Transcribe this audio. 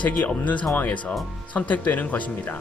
책이 없는 상황에서 선택되는 것입니다.